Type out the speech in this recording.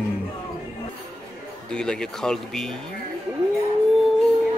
Do you like your kalbi?